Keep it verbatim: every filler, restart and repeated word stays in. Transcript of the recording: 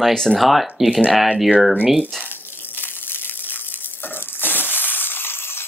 Nice and hot, you can add your meat.